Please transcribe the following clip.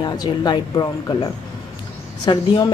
आ जाए, light brown colour. सर्दियों में।